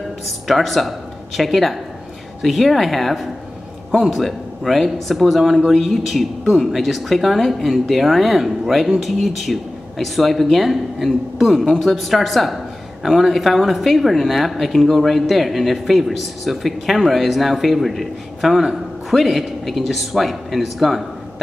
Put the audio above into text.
Starts up. Check it out. So here I have HomeFlip, right? Suppose I want to go to YouTube. Boom, I just click on it and there I am, right into YouTube. I swipe again and boom, HomeFlip starts up. If I want to favorite an app, I can go right there and it favors. So if the camera is now favorited. If I want to quit it, I can just swipe and it's gone.